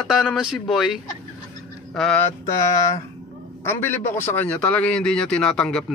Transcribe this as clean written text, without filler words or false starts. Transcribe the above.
Bata naman si Boy. At ang bilib ako sa kanya, talaga hindi niya tinatanggap.